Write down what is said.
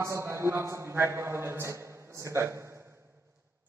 দ্রাঘিমাংশ ডিভাইড করা হয়ে যাচ্ছে সেটাই।